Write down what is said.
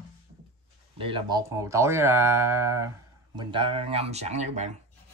Đây là bột hồi tối mình đã ngâm sẵn nha các bạn.